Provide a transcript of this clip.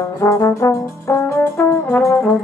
(no speech)